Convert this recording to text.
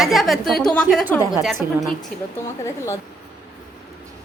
যাবে তুই তোমাকে দেখে কিচ্ছু দেখাচ্ছিল না। ঠিক ছিল, তোমাকে দেখে লজ্জা।